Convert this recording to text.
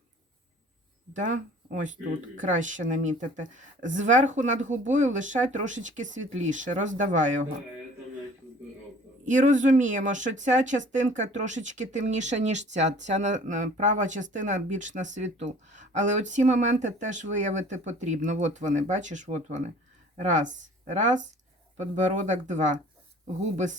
Да? Ось тут краще намітити. Зверху над губою лишай трошечки світліше, роздавай його. Да, я там навіть вибирав пару. І розуміємо, що ця частинка трошечки темніша, ніж ця. Ця права частина більш на світу. Але оці моменти теж виявити потрібно. От вони, бачиш, от вони. Раз, раз, подбородок два. Губи.